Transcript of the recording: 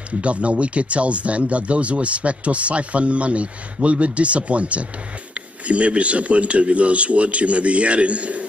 Governor Wike tells them that those who expect to siphon money will be disappointed. You may be disappointed because what you may be hearing